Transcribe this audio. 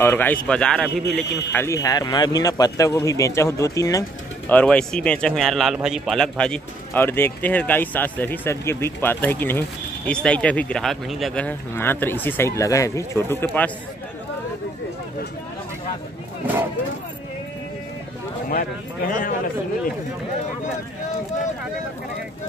और गाइस बाजार अभी भी लेकिन खाली है यार। मैं भी ना पत्ता गोभी बेचा हूँ 2-3 नंग, और वैसी बेचा हूँ यार लाल भाजी पालक भाजी। और देखते हैं गाइस आज सभी सब्जी बिक पाता है कि नहीं। इस साइड अभी ग्राहक नहीं लगा है, मात्र इसी साइड लगा है अभी छोटू के पास। मैं।